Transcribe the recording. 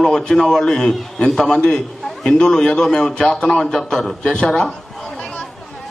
వచ్చిన వాళ్ళు ఇంతమంది హిందువులు ఏదో మేము చేస్తున్నామని చెప్తారు, చేశారా?